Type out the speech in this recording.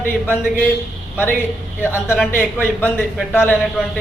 ఇబ్బందికి మరి అంతకంటే ఎక్కువ ఇబ్బంది పెట్టాలి అనేటువంటి.